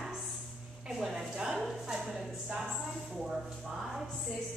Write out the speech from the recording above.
And when I'm done, I put up the stop sign 4, 5, 6.